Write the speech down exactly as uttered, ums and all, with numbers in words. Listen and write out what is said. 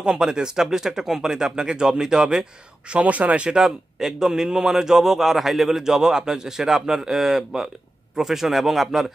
কোম্পানিতে, এস্টাবলিশড একটা কোম্পানিতে আপনাকে জব নিতে হবে, সমস্যা নাই। সেটা একদম নিম্নমানের জব হোক আর হাই লেভেলের জব হোক, আপনার সেটা আপনার প্রফেশন এবং আপনার।